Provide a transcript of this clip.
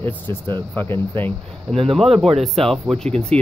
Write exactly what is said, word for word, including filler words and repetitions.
It's just a fucking thing. And then the motherboard itself, which you can see